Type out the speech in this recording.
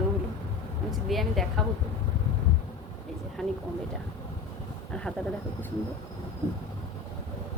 হলো। আমি দিয়ে আমি দেখাবো তো। এই যে হানি কম এটা, আর হাতাটা দেখো কি সুন্দর।